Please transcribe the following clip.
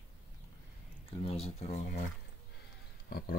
Filmează, te rog, mai aproape.